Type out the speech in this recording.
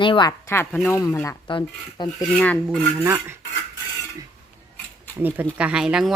ในวัดธาตุพนมหั่นละตอนเป็นงานบุญหั้นเนาะ อันนี้เพิ่นก็ให้ราง